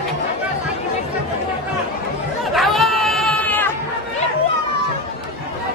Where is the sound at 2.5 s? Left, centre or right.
Centre.